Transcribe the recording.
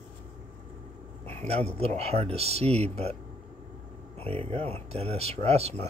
That was a little hard to see, but there you go. Dennis Rasmussen.